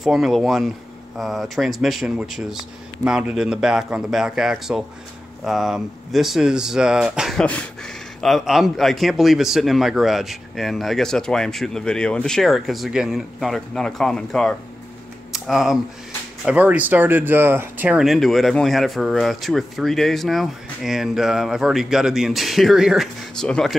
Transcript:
Formula One transmission, which is mounted in the back on the back axle. This is, I can't believe it's sitting in my garage, and I guess that's why I'm shooting the video and to share it, because again, not a common car. I've already started tearing into it. I've only had it for 2 or 3 days now, and I've already gutted the interior, so I'm not going